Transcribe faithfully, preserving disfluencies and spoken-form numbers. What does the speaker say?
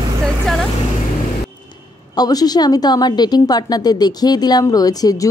তো চলো। অবশেষে আমি তো আমার ডেটিং পার্টনারদের দেখিয়ে দিলাম, রয়েছে।